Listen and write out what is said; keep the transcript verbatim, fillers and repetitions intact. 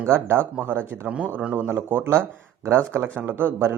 డాకు మహారాజ్ చిత్రము రెండు వందల కోట్ల గ్రాస్ కలెక్షన్లతో బరి.